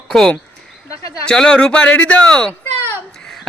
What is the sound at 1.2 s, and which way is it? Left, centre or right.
Speech, centre.